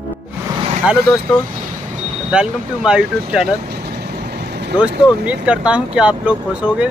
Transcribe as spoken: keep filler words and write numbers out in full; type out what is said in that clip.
Hello दोस्तों, welcome to my YouTube channel. दोस्तों उम्मीद करता हूं कि आप लोग खुश होंगे।